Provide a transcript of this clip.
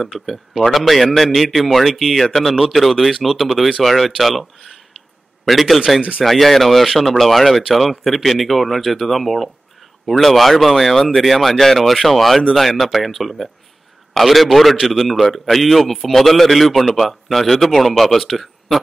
இருக்கு. உடம்ப என்ன நீட்டி முழக்கி எத்தனை 120 வயசு 150 வயசு வாழ வச்சாலும், மெடிக்கல் சயின்சஸ் 5000 வருஷம் நம்மளை வாழ வச்சாலும் திருப்பி என்னைக்கோ ஒரு நாள் செத்து தான் போகணும். உள்ள வாழ்பவன் எவன் தெரியாம 5000 வருஷம் வாழ்ந்துதான் என்ன பயன் சொல்லுங்க. அவரே போர் அடிச்சிடுதுன்னு விடுவாரு. ஐயோ முதல்ல ரிலீவ் பண்ணுப்பா, நான் செத்து போகணும்பா ஃபர்ஸ்ட்.